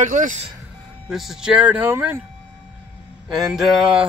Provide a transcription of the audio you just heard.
Douglas. This is Jared Homan, and